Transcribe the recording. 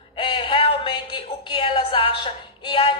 Realmente o que elas acham e a